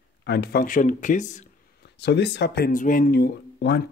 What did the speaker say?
and function keys. So this happens when you want